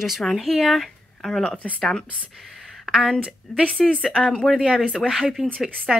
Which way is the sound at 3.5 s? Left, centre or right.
Centre.